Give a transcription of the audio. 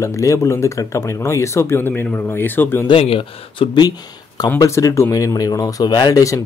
அந்த லேபிள் வந்து கரெக்டாக பண்ணியிருக்கணும். எஸ்ஓபி வந்து மெயின்டைன் பண்ணிருக்கணும். எஸ்ஓபி வந்து இங்கே should be compulsory to maintain பண்ணியிருக்கணும். So validation.